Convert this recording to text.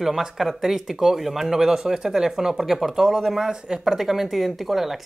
Lo más característico y lo más novedoso de este teléfono, porque por todo lo demás es prácticamente idéntico al Galaxy.